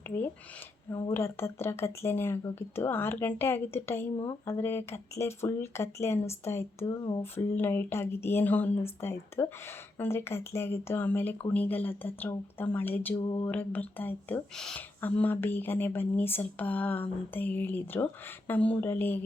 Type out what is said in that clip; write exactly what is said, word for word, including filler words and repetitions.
ಊರ ಹತ್ತತ್ರ ಕತ್ತಲೆನೇ ಆಗೋಗಿತ್ತು. ಆರು ಗಂಟೆ ಆಗಿತ್ತು ಟೈಮು, ಆದರೆ ಕತ್ತಲೆ ಫುಲ್ ಕತ್ತಲೆ ಅನ್ನಿಸ್ತಾ ಇತ್ತು. ಫುಲ್ ನೈಟ್ ಆಗಿದೆಯೇನೋ ಅನ್ನಿಸ್ತಾ ಇತ್ತು, ಅಂದರೆ ಕತ್ತಲೆ ಆಗಿತ್ತು. ಆಮೇಲೆ ಕುಣಿಗಲ್ ಹತ್ತತ್ರ ಹೋಗ್ತಾ ಮಳೆ ಜೋರಾಗಿ ಬರ್ತಾಯಿತ್ತು. ಅಮ್ಮ ಬೇಗನೆ ಬನ್ನಿ ಸ್ವಲ್ಪ ಅಂತ ಹೇಳಿದರು. ನಮ್ಮೂರಲ್ಲಿ.